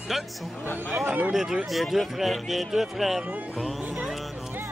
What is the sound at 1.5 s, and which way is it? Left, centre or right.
Speech, centre.